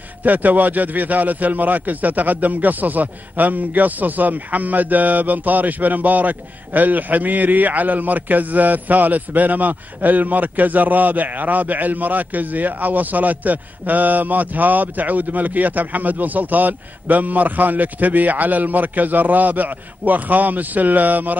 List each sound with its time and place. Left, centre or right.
0.2 s a man's voice: right